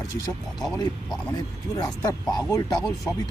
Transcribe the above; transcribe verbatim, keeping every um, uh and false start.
আর যেসব কথা বলে, মানে কি বলে, রাস্তার পাগল টাগল সবই।